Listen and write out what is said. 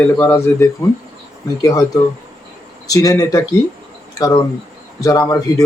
গেলে পারা যে দেখুন, অনেকে হয়তো চিনেন এটা কি, কারণ যারা আমার ভিডিও।